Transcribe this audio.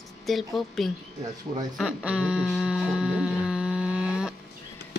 Still pooping. That's what I think. I think there's something in there.